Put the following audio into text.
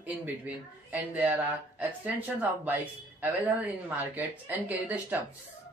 In between, and there are extensions of bikes available in markets and carry the stuffs.